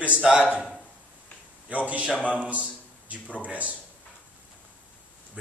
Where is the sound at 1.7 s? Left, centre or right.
Right.